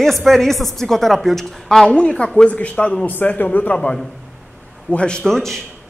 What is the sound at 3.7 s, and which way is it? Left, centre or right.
A woman's voice, centre.